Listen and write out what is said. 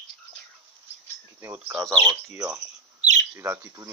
Aqui tem outro casal aqui, ó. Esse daqui tudo.